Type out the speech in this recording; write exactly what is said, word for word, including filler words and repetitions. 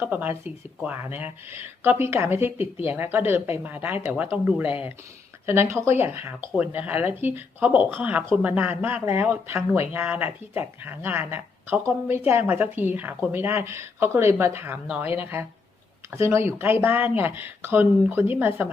ก็ประมาณ สี่สิบ กว่านะคะก็พิการไม่ใช่ติดเตียงนะก็เดินไปมาได้แต่ว่าต้องดูแล ฉะนั้นเขาก็อยากหาคนนะคะ และที่เขาบอกเขาหาคนมานานมากแล้วทางหน่วยงานอะที่จัดหางานอะเขาก็ไม่แจ้งมาสักทีหาคนไม่ได้เขาก็เลยมาถามน้อยนะคะ ซึ่งน้อยอยู่ใกล้บ้านไงคนคนที่มาสมัคร